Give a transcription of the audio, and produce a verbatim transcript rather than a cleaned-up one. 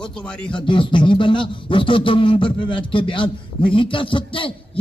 वो तुम्हारी हदीस नहीं बना, उसको तुम मिंबर पे बैठ के बयान नहीं कर सकते।